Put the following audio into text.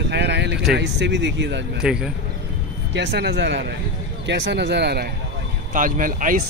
खैर आए, लेकिन आइस से भी देखिए ताजमहल। ठीक है, कैसा नज़र आ रहा है, कैसा नज़र आ रहा है ताजमहल आइस।